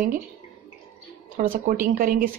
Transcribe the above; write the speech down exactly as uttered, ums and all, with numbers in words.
थोड़ा सा कोटिंग करेंगे।